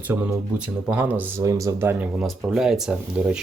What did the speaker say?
В цьому ноутбуці непогано, зі своїм завданням вона справляється. До речі,